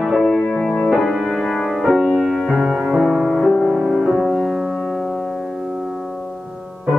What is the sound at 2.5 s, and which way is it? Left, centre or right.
Music, centre.